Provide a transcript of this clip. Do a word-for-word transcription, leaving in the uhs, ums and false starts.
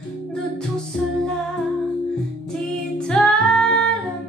De tout cela, dites-le.